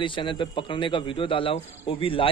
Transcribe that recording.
इस चैनल पे पकड़ने का वीडियो डाला हूँ, वो भी लाइव।